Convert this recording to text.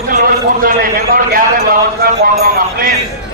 కూర్చోండి, మేము కూడా గ్యాలరీ రావాల్సిన కోరుతున్నాం, ప్లీజ్.